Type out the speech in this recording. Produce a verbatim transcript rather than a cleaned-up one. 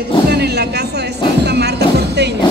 Educan en la casa de Santa Marta porteña.